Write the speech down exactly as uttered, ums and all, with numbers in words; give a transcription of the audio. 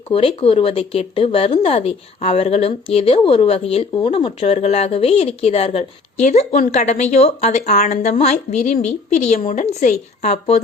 குறை கூறுவதை கேட்டு வருந்தாதே. அவர்களும் ஏதோ ஒரு வகையில் ஊனமுற்றவர்களாகவே இருக்கிறார்கள். எது உன் கடமையோ அதை ஆனந்தமாய் விரும்பி பிரியமுடன் செய். அப்போது.